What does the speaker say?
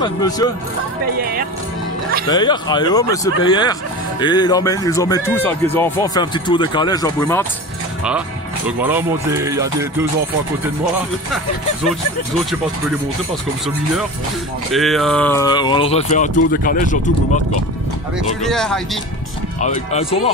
Monsieur Payer. Payer, allô, monsieur Payer. Et ils emmènent tous avec les enfants, fait un petit tour de calèche dans Brumath. Hein? Donc voilà, il y a deux enfants à côté de moi. Les autres, je sais pas si tu peux les montrer parce que comme ils sont mineurs. Et on va faire un tour de calèche dans tout Brumath, quoi. Avec Julien Heidi. Avec comment?